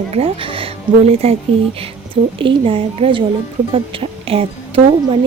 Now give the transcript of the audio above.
বলে থাকি। তো এই নায়াগ্রা জলপ্রপাতটা এত মানে